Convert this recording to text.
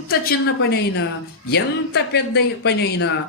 చిన్న పని అయినా, ఎంత పెద్ద పని అయినా.